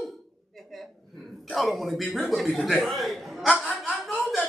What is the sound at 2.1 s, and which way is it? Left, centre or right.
Speech, centre.